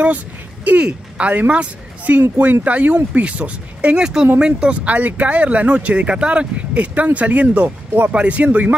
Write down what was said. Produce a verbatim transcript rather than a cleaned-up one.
Y además cincuenta y un pisos. En estos momentos, al caer la noche de Qatar, están saliendo o apareciendo imágenes.